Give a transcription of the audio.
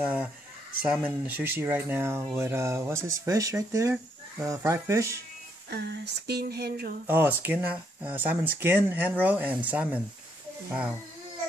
Salmon sushi right now with what's this fish right there? Fried fish? Skin hand roll. Oh, skin, salmon skin hand roll and salmon. Wow.